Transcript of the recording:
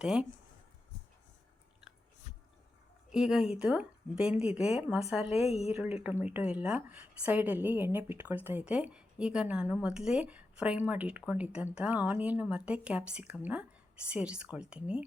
ಈಗ ಇದು ಬೆಂದಿದೆ. ಮಸಾಲೆ, ಈರುಳ್ಳಿ, ಟೊಮೆಟೊ ಎಲ್ಲ ಸೈಡಲ್ಲಿ ಎಣ್ಣೆ ಬಿಟ್ಕೊಳ್ತಾ ಇದೆ. ಈಗ ನಾನು ಮೊದಲೇ ಫ್ರೈ ಮಾಡಿ ಇಟ್ಕೊಂಡಿದ್ದಂಥ ಆನಿಯನ್ನು ಮತ್ತು ಕ್ಯಾಪ್ಸಿಕಮ್ನ ಸೇರಿಸ್ಕೊಳ್ತೀನಿ.